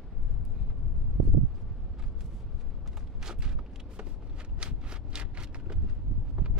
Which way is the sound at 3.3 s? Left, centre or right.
Centre.